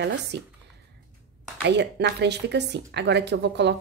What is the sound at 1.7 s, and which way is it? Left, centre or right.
A woman's voice, right.